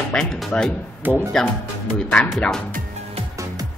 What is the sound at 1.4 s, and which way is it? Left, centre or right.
Speech, centre.